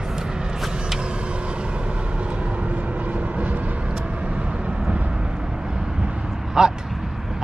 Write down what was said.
Hot.